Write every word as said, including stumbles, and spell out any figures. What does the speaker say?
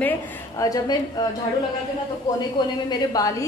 मैं जब मैं झाड़ू लगाती हूँ ना तो कोने कोने में मेरे बाल ही।